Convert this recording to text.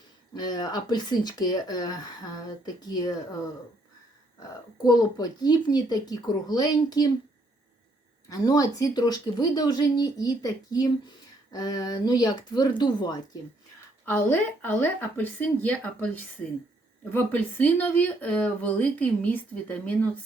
Апельсинчики такі колоподібні, такі кругленькі. Ну, а ці трошки видовжені і такі, ну як, твердуваті. Але апельсин є апельсин. В апельсинові великий вміст вітаміну С.